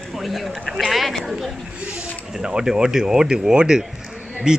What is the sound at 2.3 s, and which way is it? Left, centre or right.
Speech, centre.